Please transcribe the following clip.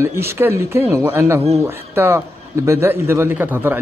الاشكال اللي كاين هو انه حتى البدائل دابا اللي كتهضر.